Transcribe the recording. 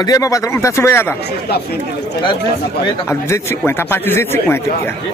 Bom dia, meu patrão. Como tá essa boiada? A 250, a partir de 250 aqui, ó.